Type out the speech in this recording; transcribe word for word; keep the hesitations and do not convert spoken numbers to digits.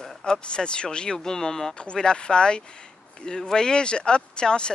Hop, ça surgit au bon moment. Trouver la faille. Vous voyez, je, hop, tiens, ça,